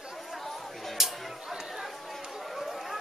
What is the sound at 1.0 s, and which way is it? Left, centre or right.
Chatter, centre.